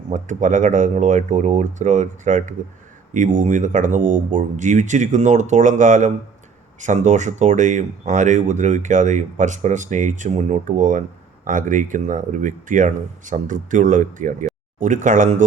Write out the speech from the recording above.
മറ്റു പല ഘടകങ്ങളുമായിട്ട് ഓരോരുത്തരോരുത്തരായിട്ട് ഈ ഭൂമിയിൽ നിന്ന് കടന്നു പോകുമ്പോഴും ജീവിച്ചിരിക്കുന്നിടത്തോളം കാലം സന്തോഷത്തോടെയും ആരെയും ഉപദ്രവിക്കാതെയും പരസ്പരം സ്നേഹിച്ച് മുന്നോട്ട് പോകാൻ ആഗ്രഹിക്കുന്ന ഒരു വ്യക്തിയാണ്, സംതൃപ്തിയുള്ള വ്യക്തിയാണ്. ഒരു കളങ്കവും.